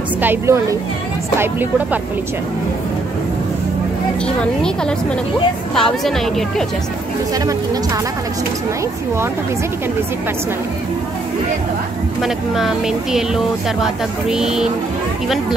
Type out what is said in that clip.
Sky blue అండి, sky blue కూడా purple ఇచ్చారు. ఇవన్నీ కలర్స్ మనకు 1098కి వచ్చేస్తాయి. చూసారా, మనకి ఇంకా చాలా కలెక్షన్స్ ఉన్నాయి. If you want to visit, you can visit personal. మనకు మెంతి ఎల్లో, తర్వాత గ్రీన్, ఈవెన్.